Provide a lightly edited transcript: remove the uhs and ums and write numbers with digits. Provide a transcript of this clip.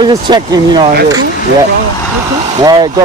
Just checking, you know. That's cool. Yeah. No problem. All right, go.